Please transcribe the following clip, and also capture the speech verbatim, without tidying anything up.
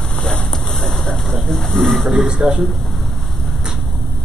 Yeah. Second. Any further discussion?